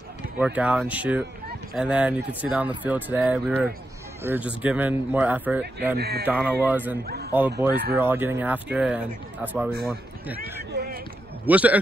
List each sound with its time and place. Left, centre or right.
0.4 s speech: centre
5.9 s speech: right
6.2 s speech: centre
7.1 s a man's voice: right
7.9 s speech: centre
10.7 s a sound: right
11.4 s speech: centre